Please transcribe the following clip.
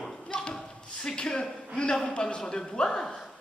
Non. C'est que nous n'avons pas besoin de boire.